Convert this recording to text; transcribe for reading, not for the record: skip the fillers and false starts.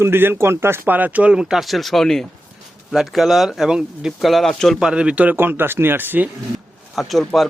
Design contrast পাড় আঁচল এবং টার্সেল সহ নিয়ে লাইট কালার এবং ডিপ কালার আঁচল পাড়ের ভিতরে কন্ট্রাস্ট নিয়ে আসছি। আঁচল পাড়।